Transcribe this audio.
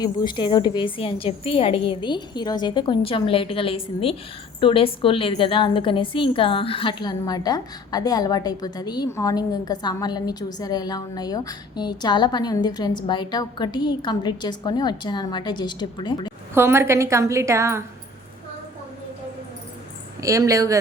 Boost ఏదో ఒకటి వేసి అని చెప్పి అడిగేది. ఈరోజైతే కొంచెం లేట్గా లేసింది. 2 డేస్ స్కూల్ లేదు కదా, అందుకనేసి ఇంకా అట్లా అనమాట. అదే అలవాటు అయిపోతుంది. మార్నింగ్ ఇంకా సామాన్లన్నీ చూసారా ఎలా ఉన్నాయో. చాలా పని ఉంది ఫ్రెండ్స్. బయట ఒక్కటి కంప్లీట్ చేసుకొని వచ్చాను అనమాట జస్ట్ ఇప్పుడే. హోంవర్క్ అన్నీ కంప్లీటా? ఏం లేవు కదా.